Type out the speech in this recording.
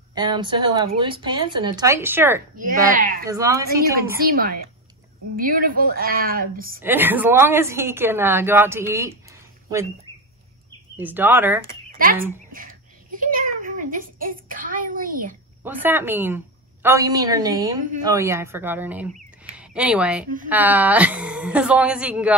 So he'll have loose pants and a tight shirt. Yeah. But as long as he can see my beautiful abs. As long as he can go out to eat with his daughter. That's, you can never remember, this is Kylie. What's that mean? Oh, you mean her name? Mm-hmm. Oh, yeah, I forgot her name. Anyway, as long as he can go